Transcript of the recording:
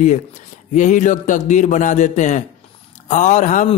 यही लोग तकदीर बना देते हैं। और हम।